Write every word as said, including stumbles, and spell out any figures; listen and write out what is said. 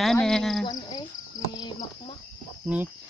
Channel. Kuan eh, ni Makmak. Ni.